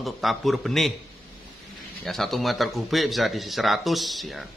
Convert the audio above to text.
Untuk tabur benih ya, 1 meter kubik bisa diisi 100 ya.